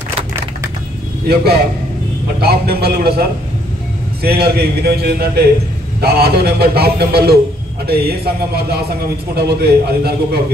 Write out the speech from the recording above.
ఈ యొక్క టాప్ నెంబర్లు కూడా సార్ సిఐ గారికి వినియోగించేది ఏంటంటే auto number top నెంబర్లు అంటే ఏ సంఘం మారితే ఆ సంఘం ఇచ్చుకుంటా పోతే అది దానికి ఒక.